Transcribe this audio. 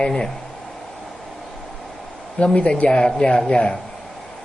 เนี่ย เรามีแต่อยากอยากอยาก